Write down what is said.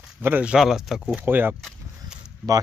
Vrăjeala asta cu Hoia.